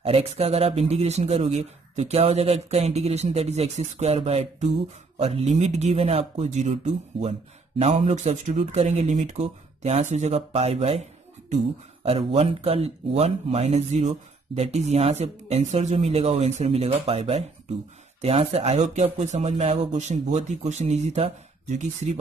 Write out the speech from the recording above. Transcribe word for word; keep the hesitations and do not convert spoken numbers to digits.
और x का अगर आप इंटीग्रेशन करोगे तो क्या हो जाएगा x का integration, that is x square by two, और लिमिट गिवन है आपको zero to one. Now हम लोग सब्सटीट्यूट करेंगे लिमिट को, तो यहाँ से हो जाएगा pi by two और वन का one minus zero, that is यहाँ से आंसर जो मिलेगा वो आंसर मिलेगा pi by two. तो यहाँ से I hope कि आपको समझ में आएगा क्वेश्चन, बहुत ही क्वेश्चन इजी था जो कि सिर्फ।